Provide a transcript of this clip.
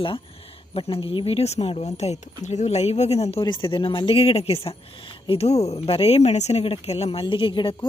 But ನನಗೆ ಈ videos ಮಾಡುವ ಅಂತ ಆಯಿತು. ಅಂದರೆ ಇದು ಲೈವಾಗಿ ನಾನು ತೋರಿಸ್ತಿದ್ದೆ ನಮ್ಮ ಮಲ್ಲಿಗೆ ಗಿಡಕ್ಕೆ ಸಹ. ಇದು ಬರೇ ಮೆಣಸಿನ ಗಿಡಕ್ಕೆಲ್ಲ, ಮಲ್ಲಿಗೆ ಗಿಡಕ್ಕೂ.